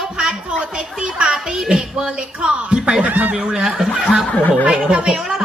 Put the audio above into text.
พัดโชว์ sexy party break world record พี่ไปจากทเวลแล้วครับ โอ้โห ไปทเวลแล้วเหรอ?